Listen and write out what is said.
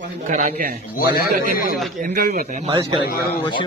करा के आए। मालिश इनका भी पता है। मालिश कराएंगे।